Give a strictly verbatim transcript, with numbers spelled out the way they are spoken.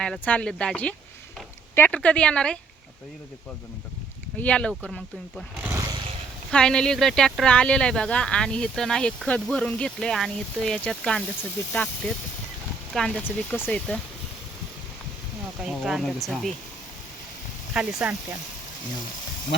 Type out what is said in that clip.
चालले दाजी. ट्रॅक्टर कधी येणार आहे? आता येईल एक पाच दहा मिनिटात. या लवकर मग तुम्ही पण. फायनली इकडे ट्रॅक्टर आलेला आहे बघा. आणि इथं ना हे खत भरून घेतलंय आणि इथं याच्यात कांद्याचं बी टाकतेत. कांद्याचं बी कसं येतं हो का, हे हो, कांद्याचं बी खाली सांगते.